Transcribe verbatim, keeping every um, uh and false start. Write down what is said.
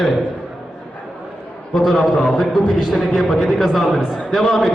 Evet. Fotoğraf da aldık. Bu piliçten hediye paketi kazandınız. Devam ediyoruz.